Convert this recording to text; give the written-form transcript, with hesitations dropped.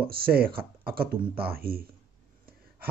se khat a ka tum ta hi.